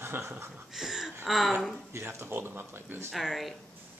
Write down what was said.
You'd have to hold them up like this. All right.